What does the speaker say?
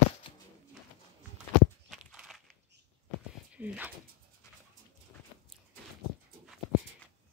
No.